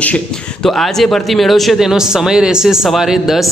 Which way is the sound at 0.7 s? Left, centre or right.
Centre.